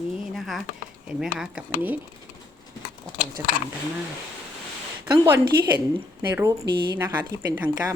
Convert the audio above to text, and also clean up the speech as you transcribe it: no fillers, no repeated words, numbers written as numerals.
นี้นะคะ เห็นไหมคะ กับอันนี้ โอ้โห จะต่างกันมาก ข้างบนที่เห็นในรูปนี้นะคะ ที่เป็นทังก้า